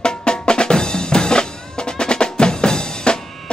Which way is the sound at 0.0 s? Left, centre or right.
Left.